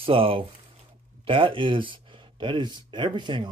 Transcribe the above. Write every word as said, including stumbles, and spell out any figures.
So that is that is everything.